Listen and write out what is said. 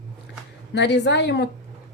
Нарізаємо.